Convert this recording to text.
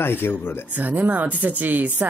池袋で。そうね、まあ私たちさ、